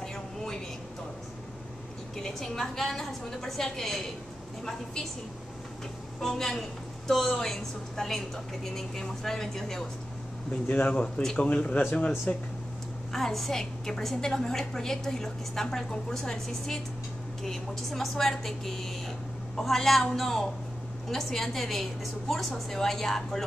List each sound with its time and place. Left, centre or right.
0.0 s a sound: centre
2.1 s a woman's voice: centre
6.2 s a woman's voice: centre
10.7 s speech: left
13.1 s a woman's voice: centre